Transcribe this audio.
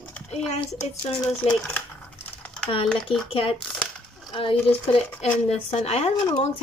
Yes, it's one of those like lucky cats. You just put it in the sun. I had one a long time.